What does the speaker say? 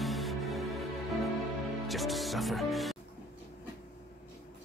Just to suffer.